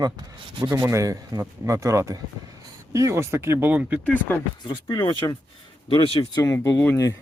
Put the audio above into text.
Будемо нею натирати. І ось такий балон під тиском з розпилювачем. До речі, в цьому балоні.